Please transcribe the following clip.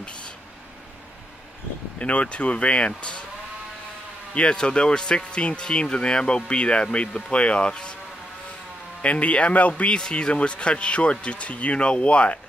In order to advance. Yeah, so there were 16 teams in the MLB that made the playoffs. And the MLB season was cut short due to you know what.